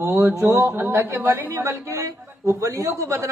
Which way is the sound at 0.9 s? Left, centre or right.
Right.